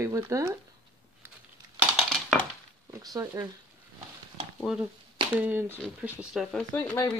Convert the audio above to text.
With that. Looks like there would have been some Christmas stuff. I think maybe.